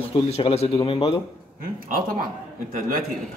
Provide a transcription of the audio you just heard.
ال tool دي شغالة Z domain برضه؟ آه طبعا، انت دلوقتي انت.